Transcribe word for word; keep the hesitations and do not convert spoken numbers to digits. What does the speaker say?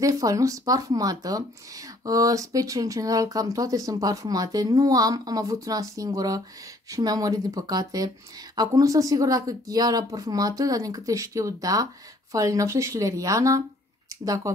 De Phalaenopsis parfumată, uh, specii în general cam toate sunt parfumate, nu am, am avut una singură și mi-a murit din păcate. Acum nu sunt sigur dacă ea era parfumată, dar din câte știu, da, Phalaenopsis schilleriana, dacă o